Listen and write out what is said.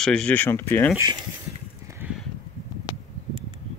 65.